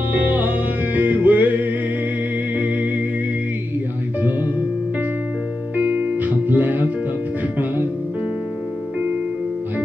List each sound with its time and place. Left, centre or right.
0.1 s music: right
5.8 s music: right